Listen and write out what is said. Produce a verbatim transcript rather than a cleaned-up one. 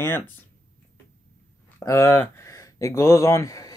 Uh, it goes on.